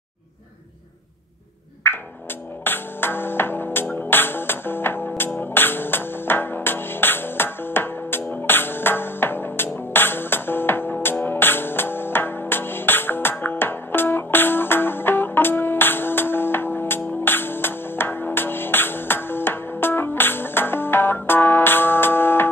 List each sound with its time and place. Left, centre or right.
1.8 s music: left